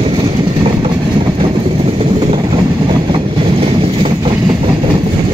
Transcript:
(no speech)